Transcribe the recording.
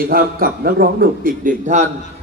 ครับกับนักร้องหนุ่มอีกหนึ่งท่าน